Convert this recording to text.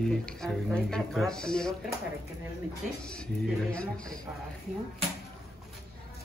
Que se ven muy Ahorita voy a ricas. poner otra para que realmente se vea la preparación.